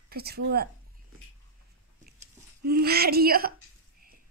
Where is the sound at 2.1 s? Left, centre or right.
Right.